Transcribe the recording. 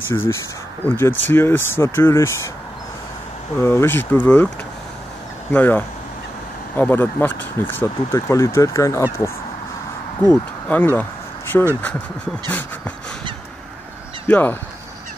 Die Sicht. Und jetzt hier ist natürlich richtig bewölkt. Naja, aber das macht nichts, das tut der Qualität keinen Abbruch. Gut, Angler, schön. Ja.